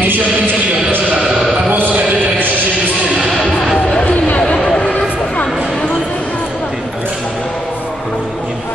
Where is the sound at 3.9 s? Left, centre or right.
Left.